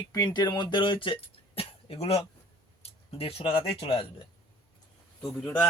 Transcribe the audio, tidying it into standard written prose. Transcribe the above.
প্রিন্টের মধ্যে রয়েছে, এগুলো 150 টাকাতেই চলে আসবে। তো ভিডিওটা।